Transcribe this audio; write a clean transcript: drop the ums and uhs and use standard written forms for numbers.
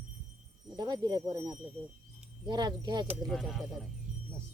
डबा दिलाय पोराने आपल्या जरा घ्यायच्यातलं घ्यायचं आपल्या.